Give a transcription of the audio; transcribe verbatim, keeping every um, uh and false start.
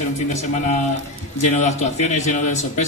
Un fin de semana lleno de actuaciones, lleno de sorpresas.